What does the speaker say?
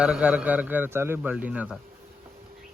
कर कर कर कर चालू आहे बल्डीन आता.